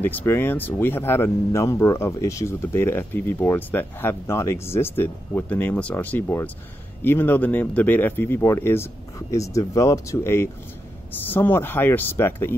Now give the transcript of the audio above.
Experience, we have had a number of issues with the BetaFPV boards that have not existed with the NamelessRC boards. Even though the BetaFPV board is developed to a somewhat higher spec, the